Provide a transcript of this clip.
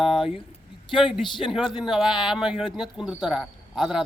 ಕೇಳಿ ಡಿಸಿಷನ್ ಹೇಳ್ತೀನಿ, ಆಮ್ಯಾಗ ಹೇಳ್ತೀನಿ ಅಂತ ಕುಂದಿರ್ತಾರೆ. ಆದ್ರೆ.